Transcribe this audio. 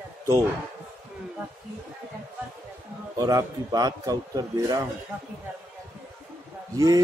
तो और आपकी बात का उत्तर दे रहा हूं। ये।